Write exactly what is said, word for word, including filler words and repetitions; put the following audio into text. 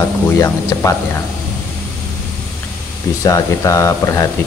Goyang cepat ya. Bisa kita perhatikan.